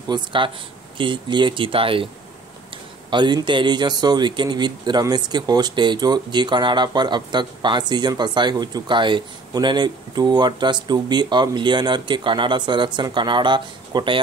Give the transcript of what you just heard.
पुरस्कार के लिए जीता है। Arvind television show weekend with Ramesh के होस्ट है, जो जी कन्नाडा पर अब तक 5 सीजन प्रसारित हो चुका है। उन्होंने Who Wants to be a Millionaire के कन्नाडा संस्करण कन्नाडा कोटया।